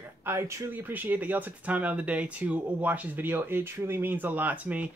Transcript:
I truly appreciate that y'all took the time out of the day to watch this video. It truly means a lot to me.